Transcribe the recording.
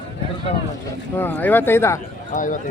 ಹಾಂ, 55? ಹಾಂ, 55.